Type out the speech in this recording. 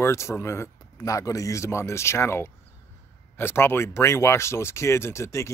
Words from him, not going to use them on this channel, has probably brainwashed those kids into thinking.